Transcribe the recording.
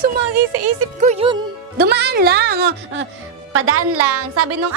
Sumagi sa isip ko yun. Dumaan lang. Padaan lang. Sabi nung